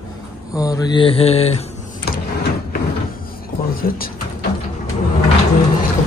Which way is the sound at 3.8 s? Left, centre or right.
Left.